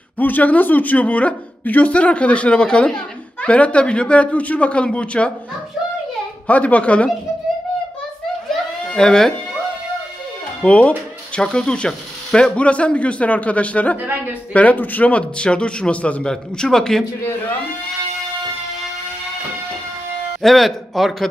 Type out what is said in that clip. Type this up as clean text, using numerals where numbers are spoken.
Bu uçak nasıl uçuyor Buğra? Bir göster arkadaşlara bakalım. Berat da biliyor. Berat bir uçur bakalım bu uçağı. Bak şöyle. Hadi bakalım. Düğmeye basınca Evet. Hop. Çakıldı uçak. Buğra sen bir göster arkadaşlara. Bir de ben göstereyim. Berat uçuramadı. Dışarıda uçurması lazım Berat. Uçur bakayım. Uçuruyorum. Evet arkadaşlar.